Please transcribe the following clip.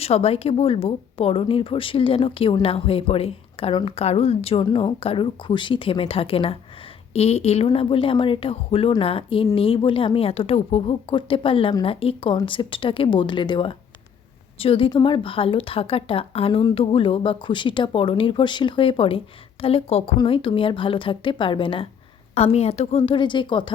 সবাইকে বলবো, পরনির্ভরশীল যেন কেউ না হয়ে পড়ে, কারণ কারুর জন্য কারুর খুশি থেমে থাকে না। এ এলো না বলে আমার এটা হলো না, এ নেই বলে আমি এতটা উপভোগ করতে পারলাম না, এই কনসেপ্টটাকে বদলে দেওয়া। যদি তোমার ভালো থাকাটা, আনন্দগুলো বা খুশিটা পরনির্ভরশীল হয়ে পড়ে, তাহলে কখনোই তুমি আর ভালো থাকতে পারবে না। আমি এতক্ষণ ধরে যে কথা